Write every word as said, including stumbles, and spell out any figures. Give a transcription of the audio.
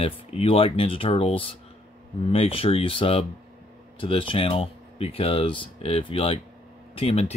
If you like Ninja Turtles, make sure you sub to this channel, because if you like T M N T.